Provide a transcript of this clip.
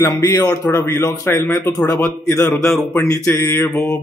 लंबी है और थोड़ा वीलॉग स्टाइल में है, तो थोड़ा बहुत इधर उधर ऊपर नीचे ये वो।